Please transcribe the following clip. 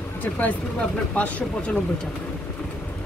এটার প্রাইস পড়বে আপনার 595 টাকা।